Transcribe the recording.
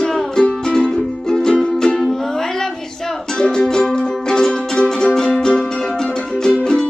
So. Oh, I love you so.